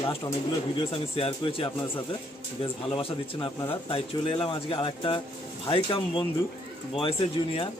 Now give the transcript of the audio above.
Last অনেকগুলো videos আমি share করেছি আপনাদের সাথে, বেশ ভালোবাসা দিচ্ছেন আপনারা, তাই চলে এলাম আজকে আর একটা ভাই কাম বন্ধু, বয়সে জুনিয়র।